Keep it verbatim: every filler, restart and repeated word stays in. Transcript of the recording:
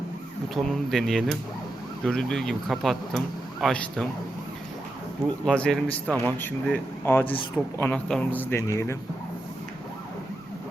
Butonunu deneyelim. Görüldüğü gibi kapattım, açtım. Bu lazerimiz tamam. Şimdi acil stop anahtarımızı deneyelim.